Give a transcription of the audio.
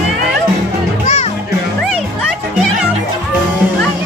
2, 3, light your candles.